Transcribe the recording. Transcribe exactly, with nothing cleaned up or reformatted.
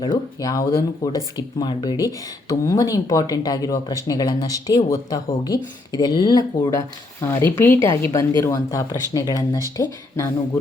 ಯಾವುದನ್ನು ಕೂಡ ಸ್ಕಿಪ್ ಮಾಡಬೇಡಿ. ತುಂಬಾ ಇಂಪಾರ್ಟೆಂಟ್ ಆಗಿರುವ ಪ್ರಶ್ನೆಗಳನ್ನಷ್ಟೇ ಓದ್ತಾ ಹೋಗಿ. ಇದೆಲ್ಲ ಕೂಡ ರಿಪೀಟ್ ಆಗಿ ಬಂದಿರುವಂತಹ ಪ್ರಶ್ನೆಗಳನ್ನಷ್ಟೇ ನಾನು.